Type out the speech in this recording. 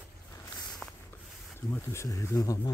كما تشاهدون.